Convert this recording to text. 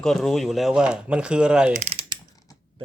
ก็รู้อยู่แล้วว่ามันคืออะไร